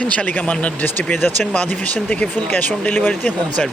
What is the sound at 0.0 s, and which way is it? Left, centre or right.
Speech, left.